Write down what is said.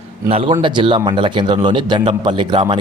నల్గొండ జిల్లా మండల కేంద్రంలోని దండంపల్లి గ్రామానికి